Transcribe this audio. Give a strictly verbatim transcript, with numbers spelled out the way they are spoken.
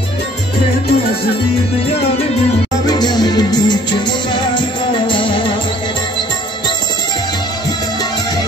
नाज़नीन यार।